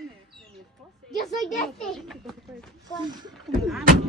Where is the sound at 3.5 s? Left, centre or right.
Centre.